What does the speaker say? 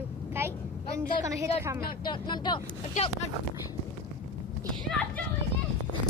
Okay? I'm just gonna hit the camera. No, no, no, no, no, no. You're not doing it!